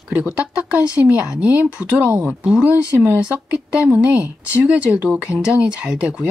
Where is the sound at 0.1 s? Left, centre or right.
Centre.